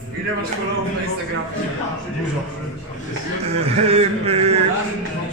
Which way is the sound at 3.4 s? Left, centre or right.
Centre.